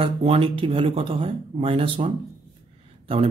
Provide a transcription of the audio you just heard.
180-র value কত হয়? -1। তার মানে।